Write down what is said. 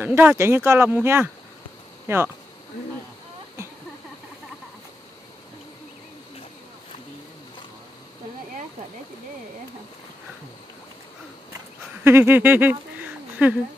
Nrog cov nyuag ko los mus thiab. Yom.